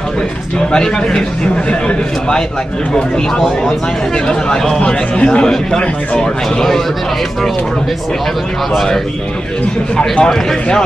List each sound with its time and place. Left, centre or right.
0.6 s a man's voice: left
4.3 s a man's voice: left
5.4 s a man's voice: centre
9.9 s a man's voice: left